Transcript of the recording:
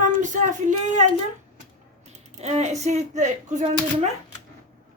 Ben misafirliğe geldim. Seyit'le kuzenlerime.